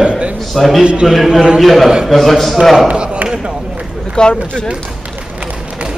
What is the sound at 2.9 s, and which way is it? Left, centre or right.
Basketball bounce, right.